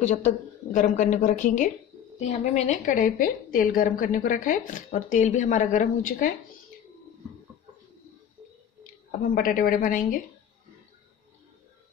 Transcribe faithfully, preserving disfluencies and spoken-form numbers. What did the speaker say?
जब तक गरम करने को रखेंगे। तो यहाँ पे मैंने कढ़ाई पे तेल गरम करने को रखा है और तेल भी हमारा गरम हो चुका है। अब हम बटाटे वड़े बनाएंगे।